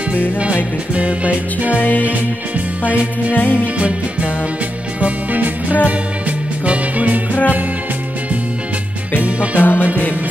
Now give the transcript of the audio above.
มือน้อยเพิ่งเกลอไปใช้ ไปที่ไหนมีคนติดตามขอบคุณครับ ขอบคุณครับ เป็นเพราะกามเทพ